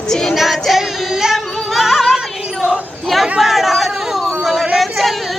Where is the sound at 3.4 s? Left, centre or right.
Centre.